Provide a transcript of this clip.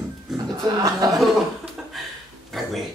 It's a no. Right.